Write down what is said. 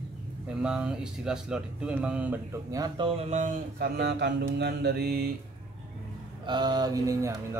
Memang istilah slot itu memang bentuknya atau memang karena kandungan dari gininya mineral?